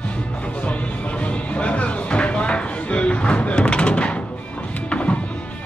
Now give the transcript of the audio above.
Ja też rozmalowałem.